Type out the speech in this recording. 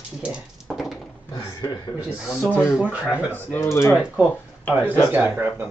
Yeah. Which is so 1 to 2. unfortunate. Slowly. All right, cool. All right, this guy.